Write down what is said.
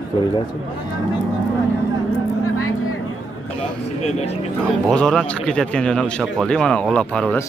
Ko'ringlarchi. Bozordan chiqib ketayotgan joydan ushlab qoldik. Mana Olloh paroda.